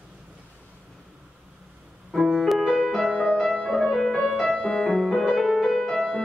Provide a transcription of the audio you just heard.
(no speech)